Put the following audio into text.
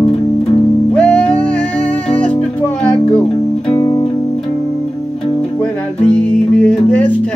West before I go. But when I leave you this time.